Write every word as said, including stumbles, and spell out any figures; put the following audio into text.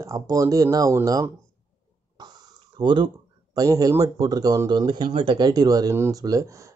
அப்போ வந்து என்ன ஆகும்னா, ஒரு பையன் ஹெல்மெட் போட்டிருக்கவன் வந்து ஹெல்மெட்டை கழட்டிடுவார் இன்வின்சிபிள்.